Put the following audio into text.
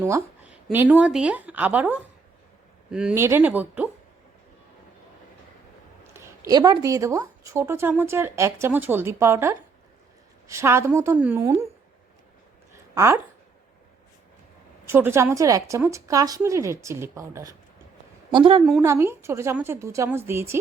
নেনুয়া দিয়ে আবারও নেড়ে নেব একটু। এবার দিয়ে দেবো ছোটো চামচের 1 চামচ হলদি পাউডার, স্বাদ মতো নুন আর ছোটো চামচের 1 চামচ কাশ্মীরি red chilli powder. বন্ধুরা, নুন আমি ছোটো চামচের 2 চামচ দিয়েছি।